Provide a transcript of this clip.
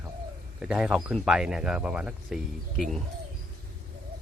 ครับก็จะให้เขาขึ้นไปเนี่ยก็ประมาณสัก4 กิ่ง